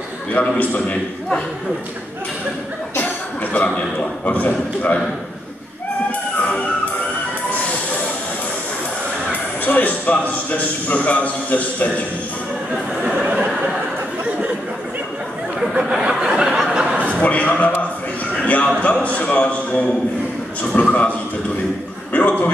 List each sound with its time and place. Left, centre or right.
0.3 s a man's voice: left
3.5 s a man's voice: left
6.3 s music: left
9.7 s a man's voice: left
13.0 s a sound: right
15.8 s a sound: centre
17.1 s a man's voice: left
22.1 s a man's voice: left